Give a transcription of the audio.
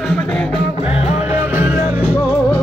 I'll never let it go.